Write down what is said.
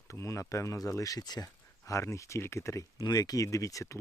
Тому, напевно, залишиться гарних тільки три. Ну, які, дивіться, тут.